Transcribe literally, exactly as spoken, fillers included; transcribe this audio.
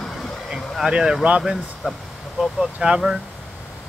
En área de Robbins, Tapoco Tavern.